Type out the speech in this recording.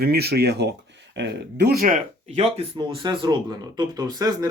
Вимішує гок. Дуже якісно усе зроблено. Тобто все з